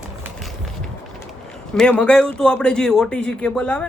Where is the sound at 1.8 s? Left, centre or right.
Centre.